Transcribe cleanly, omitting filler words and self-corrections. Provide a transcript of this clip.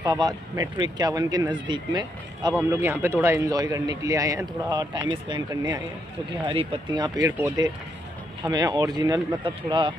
आबाद मेट्रो 51 के नज़दीक में। अब हम लोग यहाँ पे थोड़ा एंजॉय करने के लिए आए हैं, थोड़ा टाइम स्पेंड करने आए हैं, क्योंकि हरी पत्तियाँ, पेड़ पौधे हमें ओरिजिनल मतलब थोड़ा।